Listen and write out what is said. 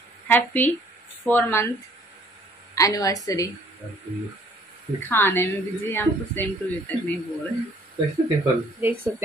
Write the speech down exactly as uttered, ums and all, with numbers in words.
Happy four month anniversary. खाने में busy, हमको same to you तक नहीं बोल रहे। देख सकते।